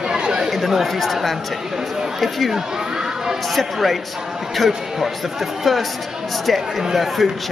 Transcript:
in the Northeast Atlantic. If you separate the copepods, the first step in the food chain.